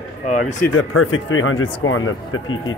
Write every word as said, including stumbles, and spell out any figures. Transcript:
Uh, I received a perfect three hundred score on the, the P P.